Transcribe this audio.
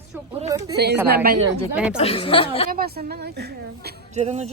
Senin yüzünden ben ölecek. Ben hepsini bilmiyorum. Ne baştan ben açıyorum. Ceren Hoca.